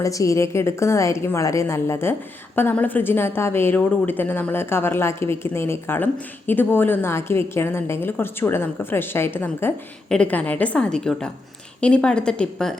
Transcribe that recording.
ചീരയൊക്കെ എടുക്കുന്നതായിരിക്കും വളരെ നല്ലത്. അപ്പോൾ നമ്മൾ ഫ്രിഡ്ജിനകത്ത് ആ വേരോടുകൂടി തന്നെ നമ്മൾ കവറിലാക്കി വെക്കുന്നതിനേക്കാളും ഇതുപോലെ ഒന്ന് ആക്കി വെക്കുകയാണെന്നുണ്ടെങ്കിൽ കുറച്ചുകൂടെ നമുക്ക് ഫ്രഷായിട്ട് നമുക്ക് എടുക്കാനായിട്ട് സാധിക്കും കേട്ടോ. ഇനിയിപ്പോൾ അടുത്ത ടിപ്പ്.